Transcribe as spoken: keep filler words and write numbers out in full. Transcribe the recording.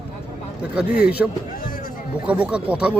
তা কাজেই এইসব বোকা বোকা কথা।